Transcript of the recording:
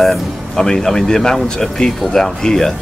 I mean, the amount of people down here.